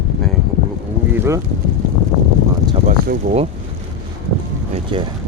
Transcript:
네, 우비를 잡아 쓰고 이렇게.